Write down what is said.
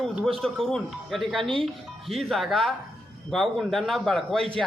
उद्ध्वस्त करून या ठिकाणी ही जागा गावगुंडांना बळकवायची.